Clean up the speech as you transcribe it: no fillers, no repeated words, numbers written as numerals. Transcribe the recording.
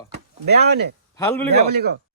বেয়া হয়নে? ভাল বুলি ক। বুলি ক।